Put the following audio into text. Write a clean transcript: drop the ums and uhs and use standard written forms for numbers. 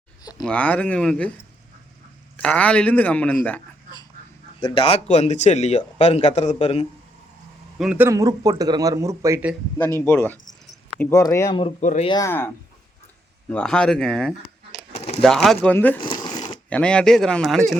வாருங்க, இவனுக்கு காலையிலேருந்து கம்முன்னு இருந்தேன். இந்த டாக் வந்துச்சு இல்லையோ பாருங்க, கத்துறதை பாருங்க. இவனுக்கு தானே முறுக்கு போட்டுக்கிறேங்க. வேறு முறுக்கு போயிட்டு இந்தா நீ போடுவா. நீ போடுறியா? முறுக்கு போடுறியா? வாருங்க, டாக் வந்து என்னையாட்டே இருக்கிறாங்க. நானும் சின்ன.